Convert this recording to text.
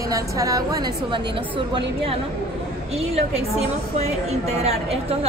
En Charagua, en el subandino sur boliviano, y lo que hicimos fue integrar estos